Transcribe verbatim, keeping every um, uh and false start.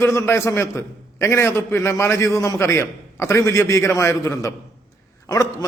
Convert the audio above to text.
ദുരന്തമുണ്ടായ സമയത്ത് എങ്ങനെയത് പിന്നെ മാനേജ് ചെയ്തത് നമുക്കറിയാം. അത്രയും വലിയ ഭീകരമായൊരു ദുരന്തം അവിടെ.